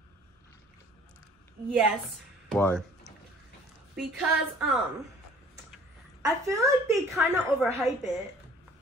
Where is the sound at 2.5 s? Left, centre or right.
Centre.